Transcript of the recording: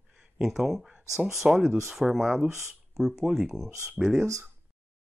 Então, são sólidos formados por polígonos, beleza?